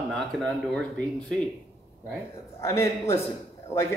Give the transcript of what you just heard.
Knocking on doors, beating feet, right? I mean, listen, like.